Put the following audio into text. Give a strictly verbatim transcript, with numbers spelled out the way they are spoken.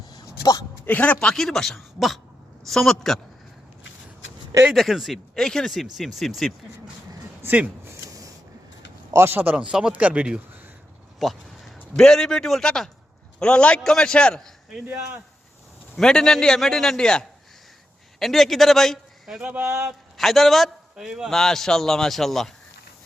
বাহ, এখানে পাখির বাসা, বাহ চমৎকার। এই দেখেন সিম, এইখানে সিম সিম সিম সিম সিম, অসাধারণ চমৎকার ভিডিও। বাহ, very beautiful. Tata, like, comment, share. India. Made in India, made in India. India किधर है भाई? Hyderabad. Hyderabad. মাশাল্লাহ মাশাল্লাহ।